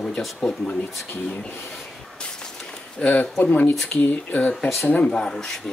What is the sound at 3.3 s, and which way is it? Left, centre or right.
Speech, left.